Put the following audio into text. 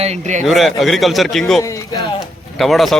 ಇವರೇ agriculture king. Tomato.